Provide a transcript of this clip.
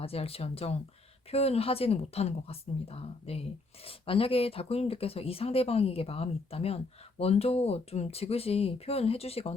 맞이할지언정 표현을 하지는 못하는 것 같습니다. 네. 만약에 달코님들께서 이 상대방에게 마음이 있다면 먼저 좀 지그시 표현을 해주시거나.